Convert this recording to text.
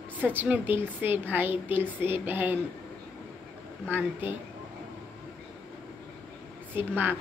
सच में दिल से भाई, दिल से बहन मानते हैं, सिर्फ माँ।